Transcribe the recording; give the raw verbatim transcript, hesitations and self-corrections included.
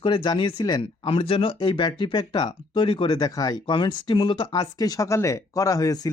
করে জানিয়েছিলেন আমরা যেন এই ব্যাটারি প্যাকটা তৈরি করে দেখাই। কমেন্টসটি মূলত আজকেই সকালে করা হয়েছিল।